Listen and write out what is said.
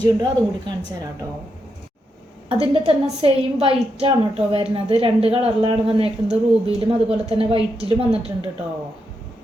ഉണ്ട്, അതും കൂടി കാണിച്ചു തരാം കേട്ടോ. അതിന്റെ തന്നെ സെയിം വൈറ്റ് ആണ് കേട്ടോ വരുന്നത്. രണ്ട് കളറിലാണ് വന്നേക്കുന്നത്. റൂബിയിലും അതുപോലെ തന്നെ വൈറ്റിലും വന്നിട്ടുണ്ട് കേട്ടോ.